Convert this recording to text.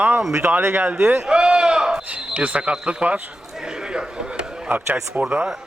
Müdahale geldi. Bir sakatlık var. Akçayspor'da.